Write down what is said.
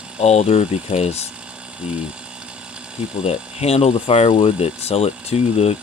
Alder because the people that handle the firewood, that sell it to the